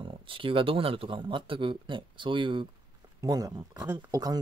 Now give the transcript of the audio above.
地球がどうなるとかも全くね、そういうもんが、を考